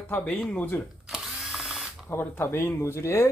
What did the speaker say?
메인 노즐, 카브레타 메인 노즐에.